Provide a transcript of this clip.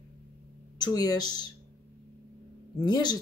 Czujesz nie, że